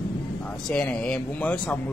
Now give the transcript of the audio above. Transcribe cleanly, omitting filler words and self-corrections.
Xe này em cũng mới xong.